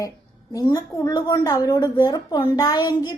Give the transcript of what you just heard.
നിങ്ങൾക്കുള്ളുകൊണ്ട് അവരോട് വെറുപ്പുണ്ടായെങ്കിൽ.